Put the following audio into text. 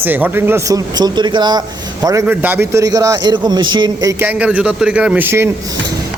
হটেলগুলোর soul তৈরি করা, হটেলগুলোর ঢাবি তৈরি করা, এরকম মেশিন, এই ক্যাঙ্গারু জুতা তৈরি করার মেশিন।